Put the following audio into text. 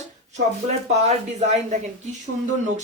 সবগুলোর পার ডিজাইন দেখেন কি সুন্দর নকশি।